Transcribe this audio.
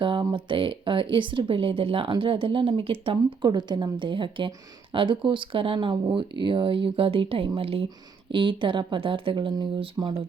ಮತ್ತು ಹೆಸ್ರು ಬೇಳೆದೆಲ್ಲ, ಅಂದರೆ ಅದೆಲ್ಲ ನಮಗೆ ತಂಪು ಕೊಡುತ್ತೆ ನಮ್ಮ ದೇಹಕ್ಕೆ. ಅದಕ್ಕೋಸ್ಕರ ನಾವು ಯುಗಾದಿ ಟೈಮಲ್ಲಿ ಈ ಥರ ಪದಾರ್ಥಗಳನ್ನು ಯೂಸ್ ಮಾಡೋದು.